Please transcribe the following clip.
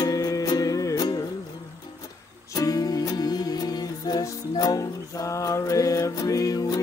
Jesus knows our every